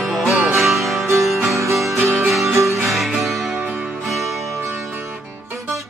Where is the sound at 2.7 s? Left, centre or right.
Centre.